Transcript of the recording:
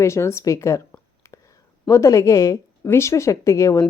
Speaker. ಮೊದಲಿಗೆ ವಿಶ್ವಶಕ್ತಿಗೆ.